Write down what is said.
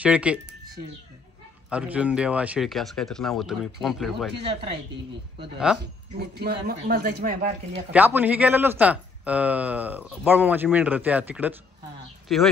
शेळके. शेळके. अर्जुन देवा शेळके असं काहीतरी नाव होतं, मी पॉम्पलेट पाहिलं. मोठी जत्रा आहे ती बी हा? कोदवायची. मोठी जत्रा आहे. मला जायची माझ्या बारकेली. ते आपण ही गेलेलोच ना, बाळूमामाची मेंढर त्या तिकडच. हा. ती होय.